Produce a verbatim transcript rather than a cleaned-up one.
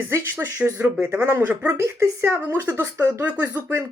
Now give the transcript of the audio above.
Фізично щось зробити. Вона може пробігтися, ви можете до, ст- до якоїсь зупинки.